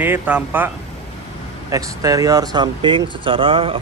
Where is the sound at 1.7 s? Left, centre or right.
Centre.